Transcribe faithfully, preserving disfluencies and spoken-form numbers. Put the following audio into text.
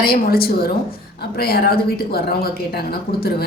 நிறைய முளைச்சி வரும். அப்புறம் யாராவது வீட்டுக்கு வர்றவங்க கேட்டாங்கன்னா கொடுத்துருவேன்.